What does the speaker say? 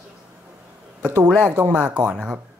ประตูแรกต้องมาก่อนนะครับ